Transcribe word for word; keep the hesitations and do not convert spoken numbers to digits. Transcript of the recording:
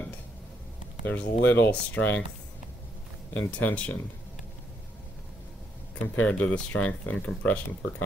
There's little strength in tension compared to the strength in compression for concrete.